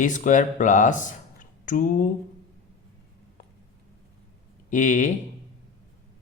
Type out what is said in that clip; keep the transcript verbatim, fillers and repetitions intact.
A square plus two A.